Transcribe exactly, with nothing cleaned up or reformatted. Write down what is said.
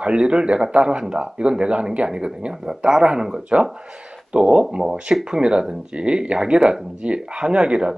관리를 내가 따로 한다. 이건 내가 하는 게 아니거든요. 내가 따로 하는 거죠. 또 뭐 식품이라든지 약이라든지 한약이라든지.